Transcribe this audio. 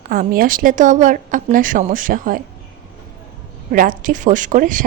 আমি আসলে তো আবার আপনার সমস্যা হয়। রাত্রি ফোঁস করে।